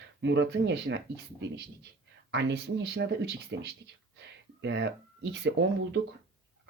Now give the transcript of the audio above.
Murat'ın yaşına x demiştik. Annesinin yaşına da 3x demiştik. X'i 10 bulduk.